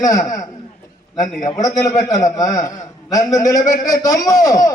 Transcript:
నన్ను ఎవడ నిలబెట్టాలమ్మా? నన్ను నిలబెట్టే దమ్ము.